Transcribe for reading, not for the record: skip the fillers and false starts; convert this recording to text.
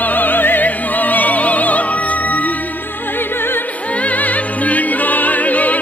Heimat, in deinen Händen.